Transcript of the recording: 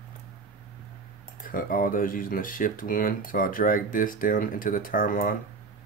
Cut all those using the shift 1. So I'll drag this down into the timeline.